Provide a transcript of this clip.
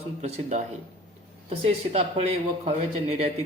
प्रसिद्ध आहे. तसेच सीताफळे व खव्याच्या निर्यातीत.